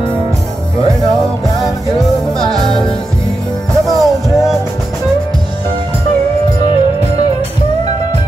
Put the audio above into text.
There ain't no kind of girl for mine as he. Come on, Jim.